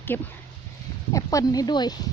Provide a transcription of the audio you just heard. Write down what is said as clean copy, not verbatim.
เก็บ แอปเปิลนี้ด้วย